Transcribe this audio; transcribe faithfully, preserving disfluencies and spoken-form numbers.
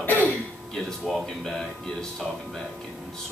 Get us walking back, get us talking back, and.